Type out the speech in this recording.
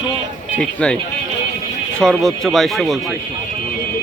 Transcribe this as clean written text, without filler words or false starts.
ঠিক নাই, সর্বোচ্চ 2200 বলছে।